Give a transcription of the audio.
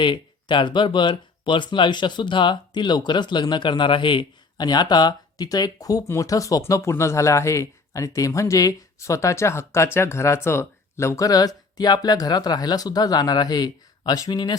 त्याचबरोबर पर्सनल आयुष्यातसुद्धा ती लवकरच लग्न करणार आहे. आणि आता तिचं एक खूप मोठं स्वप्न पूर्ण झालं आहे आणि ते म्हणजे स्वतःच्या हक्काच्या घराचं. लवकरच ती आपल्या घरात राहायला सुद्धा जाणार आहे. अश्विनीने.